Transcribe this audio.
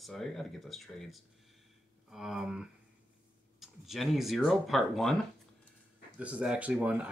So I got to get those trades. Jenny Zero, Part 1. This is actually one.